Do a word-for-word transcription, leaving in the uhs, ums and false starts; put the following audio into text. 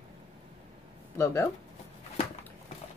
logo.